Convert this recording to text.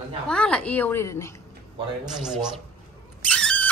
Quá là yêu đi rồi này. Vào đây nó hay hùa.